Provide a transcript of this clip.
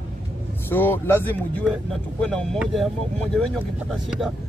So lazima ujue na tukuwe na umoja, mmoja wenyu akipata shida.